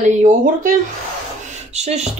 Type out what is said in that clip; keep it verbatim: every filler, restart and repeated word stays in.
Йогурты шесть штук.